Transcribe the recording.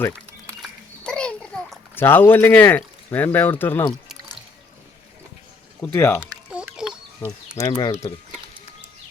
ചാവുമല്ലെങ്കിൽ വേമ്പേ കൊടുത്തിടണം. കുത്തിയാ? വേമ്പേ കൊടുത്തിട്.